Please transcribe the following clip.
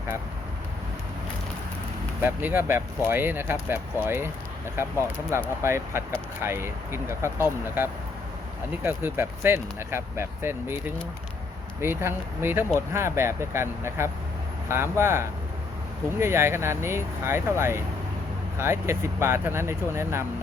ครับ แบบนี้ก็แบบฝอยนะครับ แบบฝอยนะครับเหมาะสำหรับเอาไปผัดกับไข่กินกับข้าวต้มนะครับ อันนี้ก็คือแบบเส้นนะครับ แบบเส้นมีทั้งหมด 5 แบบด้วยกันนะครับ ถามว่า ถุงใหญ่ๆขนาดนี้ขายเท่าไหร่ ขาย 70 บาทเท่านั้นในช่วงแนะนำ